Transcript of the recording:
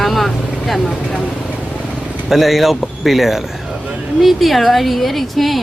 မှတက်မှာတက်မှာ ဘယ်နှစ်အိမ်လောက်ပေးလိုက်ရလဲ အမိတရတော့အဲ့ဒီချင်း။